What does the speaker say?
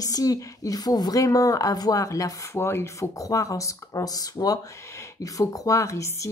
Ici, il faut vraiment avoir la foi, il faut croire en soi, il faut croire ici.